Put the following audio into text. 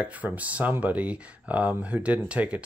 From somebody who didn't take it.